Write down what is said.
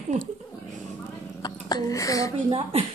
Kung pina.